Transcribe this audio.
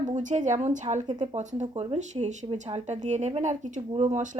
বুঝে যেমন ঝাল খেতে পছন্দ করবেন সেই হিসেবে ঝালটা দিয়ে নেবেন। আর কিছু গুঁড়ো মশলা।